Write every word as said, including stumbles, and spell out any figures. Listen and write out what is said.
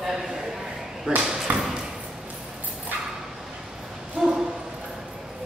Three.